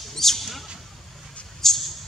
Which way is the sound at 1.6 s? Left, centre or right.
Centre.